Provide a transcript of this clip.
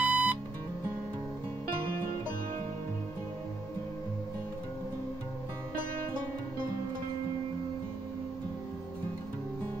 (no speech)